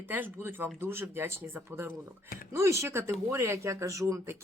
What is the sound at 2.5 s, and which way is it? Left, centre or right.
Speech, right.